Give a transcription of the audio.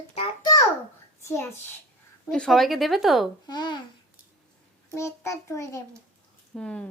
তো শেষ। তুই সবাইকে দেবে তো? হ্যাঁ, আমি একটা ধরে দেবো। হুম।